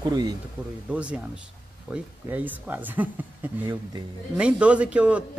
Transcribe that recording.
Tucuruí. Tucuruí, 12 anos. Foi, é isso quase. Meu Deus. Nem 12 que eu.